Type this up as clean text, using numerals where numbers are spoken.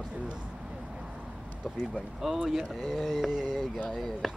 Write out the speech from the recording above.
This is Taufiq bhai. Oh yeah. Yeah, yeah.